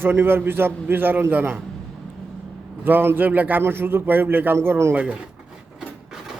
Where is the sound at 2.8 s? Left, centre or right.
Right.